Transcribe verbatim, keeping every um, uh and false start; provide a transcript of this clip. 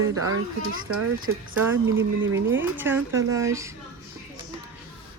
Böyle arkadaşlar, çok güzel mini mini mini çantalar.